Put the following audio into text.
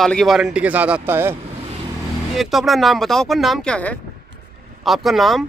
साल की वारंटी के साथ आता है। एक तो अपना नाम बताओ, आपका नाम क्या है? आपका नाम?